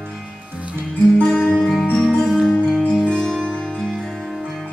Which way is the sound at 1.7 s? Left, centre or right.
Centre.